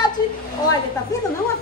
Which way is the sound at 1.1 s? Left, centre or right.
Centre.